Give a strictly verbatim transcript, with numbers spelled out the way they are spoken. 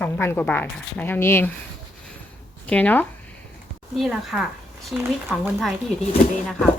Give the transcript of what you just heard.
สองพัน กว่าบาทค่ะได้เท่านี้เอง โอเคเนาะ นี่แหละค่ะ ชีวิตของคนไทยที่อยู่ที่อิตาลีนะคะ